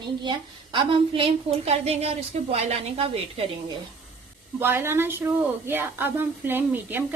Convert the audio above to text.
गया। अब हम फ्लेम फुल कर देंगे और इसके बॉयल आने का वेट करेंगे। बॉयल आना शुरू हो गया। अब हम फ्लेम मीडियम।